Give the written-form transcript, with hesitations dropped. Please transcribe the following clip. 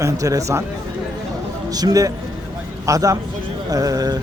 Enteresan. Şimdi adam